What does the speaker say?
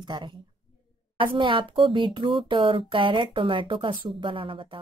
रहे। आज मैं आपको बीटरूट और कैरेट टोमेटो का सूप बनाना बताऊँ।